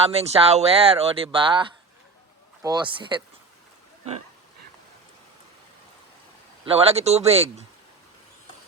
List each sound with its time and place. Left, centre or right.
0.0 s speech: centre
6.7 s speech: centre